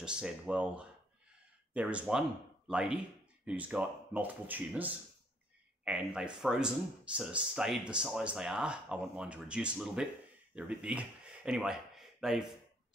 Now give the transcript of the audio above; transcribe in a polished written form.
Said, well, there is one lady who's got multiple tumours and they've frozen, sort of stayed the size they are. I want mine to reduce a little bit. They're a bit big. Anyway, they've